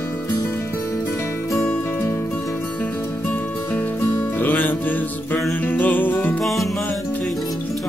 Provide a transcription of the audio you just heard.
The lamp is burning low upon my table.